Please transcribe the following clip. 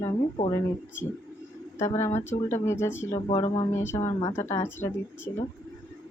আমি পরে নিচ্ছি। তারপরে আমার চুলটা ভেজা ছিল, বড় মামি এসে আমার মাথাটা আঁচড়ে দিচ্ছিল।